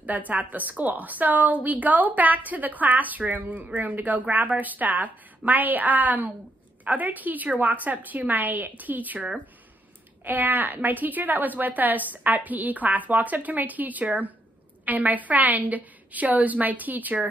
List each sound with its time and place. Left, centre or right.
0.0 s a woman's voice: right
10.2 s a woman's voice: right